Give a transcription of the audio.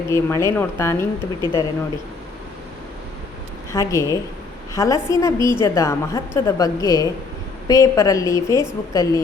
ಮಳೆ ನೋಡ್ತಾ ನಿಂತು ಬಿಟ್ಟಿದ್ದಾರೆ ನೋಡಿ. ಹಾಗೆ ಹಲಸಿನ ಬೀಜದ ಮಹತ್ವದ ಬಗ್ಗೆ ಪೇಪರಲ್ಲಿ, ಫೇಸ್ಬುಕ್ಕಲ್ಲಿ.